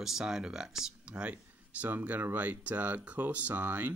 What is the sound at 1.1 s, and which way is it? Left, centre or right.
Speech, right.